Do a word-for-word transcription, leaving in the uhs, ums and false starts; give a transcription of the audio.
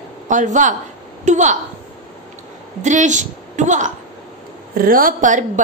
और वा, टुआ, दृष्ट्वा। र पर।